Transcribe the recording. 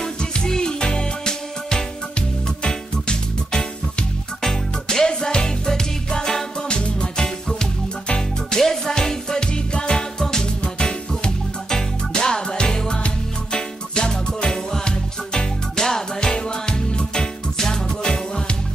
Mutisiye, popeza ife tikalakwa mumatikumba, popeza ife tikalakwa mumatikumba. Ndabale wanu za makolo watu, ndabale wanu za makolo watu.